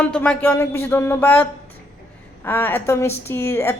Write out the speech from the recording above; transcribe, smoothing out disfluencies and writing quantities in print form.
তোমাকে অনেক বেশি ধন্যবাদ, এত মিষ্টি।